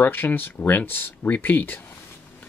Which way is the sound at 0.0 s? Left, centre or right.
Left.